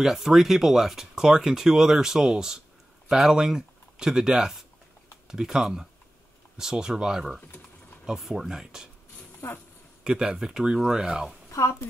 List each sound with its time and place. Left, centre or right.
0.0 s speech: centre
9.4 s speech: left
10.0 s speech: centre